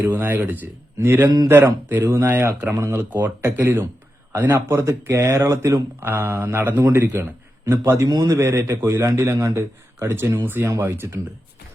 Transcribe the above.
തെരുവുനായ കടിച്ച്. നിരന്തരം തെരുവുനായ ആക്രമണങ്ങൾ കോട്ടക്കലിലും അതിനപ്പുറത്ത് കേരളത്തിലും നടന്നുകൊണ്ടിരിക്കുകയാണ്. ഇന്ന് 13 പേരേറ്റ കൊയിലാണ്ടിയിലെങ്ങാണ്ട് കടിച്ച ന്യൂസ് ഞാൻ വായിച്ചിട്ടുണ്ട്.